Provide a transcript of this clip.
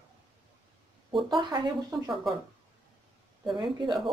والطرحه اهي بصوا مشجره، تمام كده اهو.